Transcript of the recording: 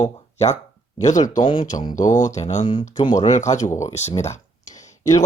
약 8동 정도 되는 규모를 가지고 있습니다.